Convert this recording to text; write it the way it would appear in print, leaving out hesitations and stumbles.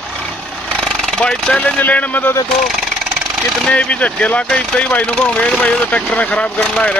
भाई चैलेंज लेने में तो देखो कितने भी झटके ला के कई भाई कहोगे कि भाई ये तो ट्रैक्टर ने खराब करने लग रहा।